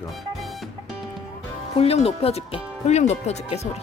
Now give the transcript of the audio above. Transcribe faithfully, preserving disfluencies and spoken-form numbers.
볼륨 높여줄게. 볼륨 높여줄게, 소리.